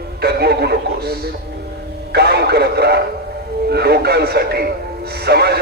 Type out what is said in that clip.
डगमगू नकोस, काम करत राहा लोकांसाठी, समाजा.